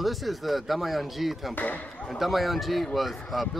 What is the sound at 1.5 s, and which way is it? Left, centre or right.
Speech, left.